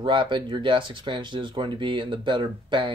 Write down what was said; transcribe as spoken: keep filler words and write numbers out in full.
Rapid your gas expansion is going to be and the better bang.